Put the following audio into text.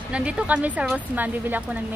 Nandito kami sa Rossmann, bibili ako ng